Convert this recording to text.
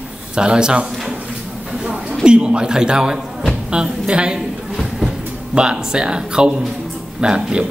Trả lời sao? Đi mà hỏi thầy tao ấy. À, thế hay bạn sẽ không đạt điểm.